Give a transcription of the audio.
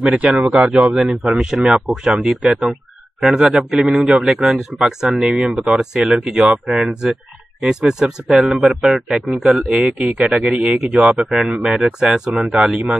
मेरे channel Waqar jobs and information में आपको खुशामदीद कहता हूँ। फ्रेंड्स, आज आपके लिए न्यू जॉब लेकर आया हूँ जिसमें पाकिस्तान नेवी में बतौर सेलर की जॉब। फ्रेंड्स, इसमें सबसे पहले नंबर पर टेक्निकल ए की कैटेगरी ए की जॉब है। Friend, matric science उन्होंने तालीम।